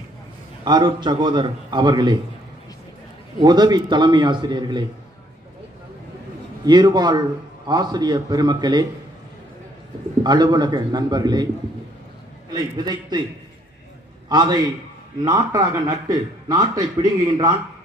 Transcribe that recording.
அருட்சகோதர் அவர்களே, உதவி தலைமை ஆசிரியர்களே, இருபால் ஆசிரியர் பெருமக்களே, அலுவலக நண்பர்களே, விதைத்து அதை நாற்றாக நட்டு நாற்றை பிடுங்குகின்றான்.